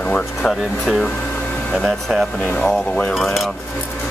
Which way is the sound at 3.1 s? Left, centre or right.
Centre.